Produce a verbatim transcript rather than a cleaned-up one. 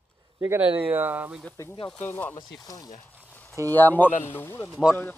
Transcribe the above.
Nhưng cái này thì mình cứ tính theo cơ ngọn mà xịt thôi nhỉ? Thì một, một lần lú là mình một.